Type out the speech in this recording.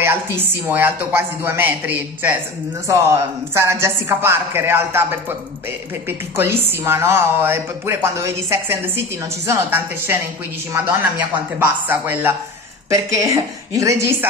È altissimo, è alto quasi 2 metri, cioè, non so, Sarah Jessica Parker è alta, piccolissima, no? Eppure quando vedi Sex and the City non ci sono tante scene in cui dici: "Madonna mia quanto è bassa quella", perché il regista